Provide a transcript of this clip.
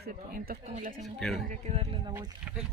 Entonces, ¿cómo le hacemos? Tendría que darle la vuelta.